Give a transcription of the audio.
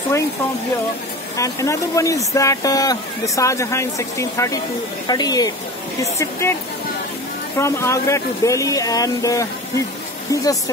Showing from here. And another one is that the Shah Jahan in 1632-38, he shifted from Agra to Delhi, and he just